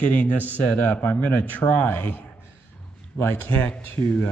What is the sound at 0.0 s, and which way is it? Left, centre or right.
Speech, left.